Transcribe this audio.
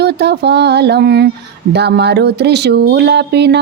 ఫాలం డమరు త్రిశూలపిన.